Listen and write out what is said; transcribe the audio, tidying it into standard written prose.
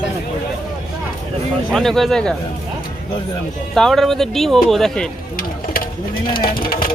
অনেক হয়ে জায়গা। তাও ওটার মধ্যে ডিম হবো দেখেন।